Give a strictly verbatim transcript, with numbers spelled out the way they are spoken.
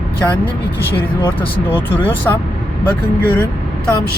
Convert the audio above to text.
Kendim iki şeridin ortasında oturuyorsam bakın görün tam.